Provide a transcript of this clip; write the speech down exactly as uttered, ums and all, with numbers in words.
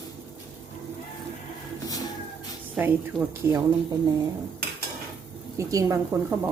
ใส่ถั่วเขียวลงไปแล้ว จริงๆ บางคนเขาบอก